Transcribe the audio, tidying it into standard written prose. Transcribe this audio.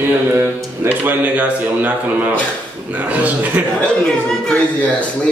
Yeah, man. Next white nigga I see, I'm knocking him out. Nah, That nigga some crazy ass.